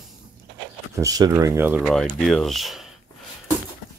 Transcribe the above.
Considering other ideas.